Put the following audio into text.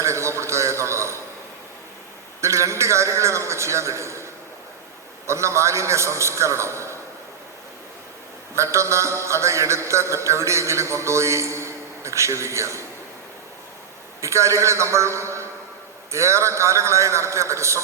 രൂപപ്പെടുത്തുക എന്നുള്ളതാണ്. ഇതിൽ രണ്ട് കാര്യങ്ങളെ നമുക്ക് ചെയ്യാൻ കഴിയും. ഒന്ന്, മാലിന്യ സംസ്കരണം. മറ്റൊന്ന്, അത് എടുത്ത് മറ്റെവിടെയെങ്കിലും കൊണ്ടുപോയി നിക്ഷേപിക്കുക. ഇക്കാര്യങ്ങളിൽ നമ്മൾ ഏറെ കാലങ്ങളായി നടത്തിയ പരിശ്രമം.